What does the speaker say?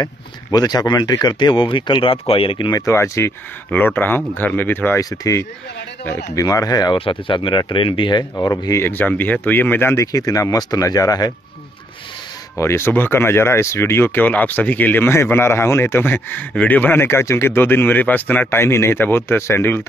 बहुत अच्छा कमेंट्री करती है, वो भी कल रात को आई है, लेकिन मैं तो आज ही लौट रहा हूँ। घर में भी थोड़ा स्थिति एक बीमार है और साथ ही साथ मेरा ट्रेन भी है और भी एग्ज़ाम भी है। तो ये मैदान देखिए, इतना मस्त नज़ारा है और ये सुबह का नज़ारा। इस वीडियो केवल आप सभी के लिए मैं बना रहा हूँ, नहीं तो मैं वीडियो बनाने का क्योंकि 2 दिन मेरे पास इतना टाइम ही नहीं था, बहुत शेड्यूल।